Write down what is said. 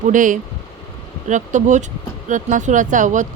पुढे रक्तभोज रत्नासुराचा वध.